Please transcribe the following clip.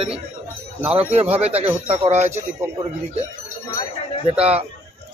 নারকীয়ভাবে তাকে হত্যা করা হয়েছে দীপঙ্কর গিরিকে, যেটা।